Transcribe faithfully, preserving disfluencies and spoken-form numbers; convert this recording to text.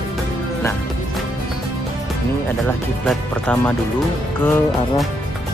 Nah, ini adalah kiblat pertama dulu ke arah.